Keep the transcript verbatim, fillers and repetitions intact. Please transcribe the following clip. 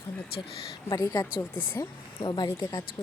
এখন হচ্ছে বাড়ির কাজ চলতেছে, ও বাড়িতে কাজ।